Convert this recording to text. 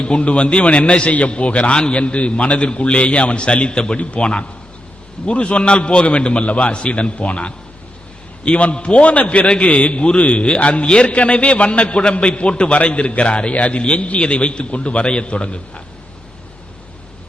கொண்டு வந்து இவன் என்ன செய்ய போகிறான் என்று மனதிற்குள்ளேயே அவன் சலித்தபடி போனான். குரு சொன்னால் போக வேண்டும் அல்லவா? சீடன் போனான். இவன் போன பிறகு குரு அந்த ஏற்கனவே வண்ண குழம்பை போட்டு வரைந்திருக்கிறாரே, அதில் எஞ்சியதை வைத்துக் கொண்டு வரையத் தொடங்குகிறார்.